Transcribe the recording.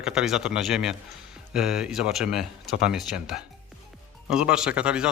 Katalizator na ziemię i zobaczymy, co tam jest cięte. No zobaczcie, katalizator.